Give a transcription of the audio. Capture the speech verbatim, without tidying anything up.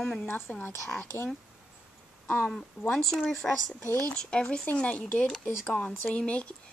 And nothing like hacking. Um, once you refresh the page, everything that you did is gone. So you make